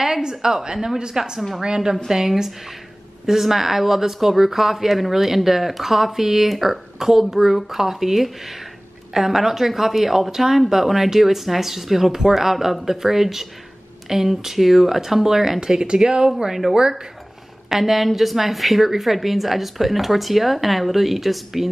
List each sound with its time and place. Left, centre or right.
0.2 s speech: right
15.6 s speech: right
17.6 s a woman's voice: centre